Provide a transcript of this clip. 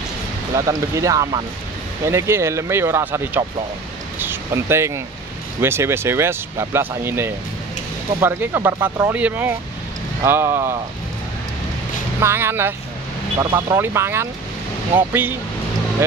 Kelihatan begini aman. Ini ki helme ya ora usah dicoplok. Penting wis wis wis bablas angine. Kok bar iki bar patroli mau mangan eh. Bar patroli mangan, ngopi.